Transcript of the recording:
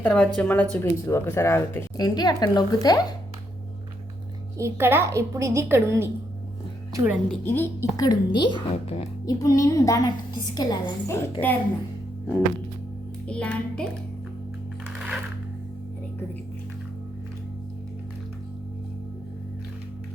తర్వాత మళ్ళీ చూపించదు ఒకసారి ఆగితే. ఏంటి అక్కడ నొక్కితే? ఇక్కడ ఇప్పుడు ఇది ఇక్కడ ఉంది చూడండి, ఇది ఇక్కడ ఉంది. ఓకే. ఇప్పుడు నేను దాన్ని అటు తీసుకెళ్ళాలంటే టర్న్ ఇలా అంటే అరే కుదిరింది.